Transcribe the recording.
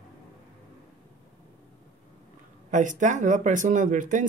Ahí está, le va a aparecer una advertencia.